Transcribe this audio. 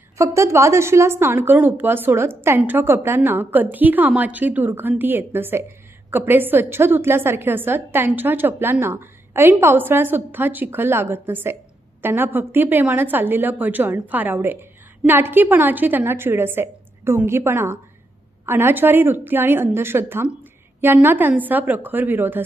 फक्त द्वादशीला स्नान करून उपवास सोडत. त्यांच्या कपड्यांना कधी घामाची दुर्गंधी येत नसे. कपडे स्वच्छ धुतल्यासारखे असत. त्यांच्या चपलांना ऐन पावसाळ्यात सुद्धा चिखल लागत नसे. त्यांना भक्तिप्रेमानं चाललेलं भजन फार आवडे. नाटकीपणाची त्यांना चीड असे. ढोंगीपणा, अनाचारी वृत्ती आणि अंधश्रद्धा यांना त्यांचा प्रखर विरोध.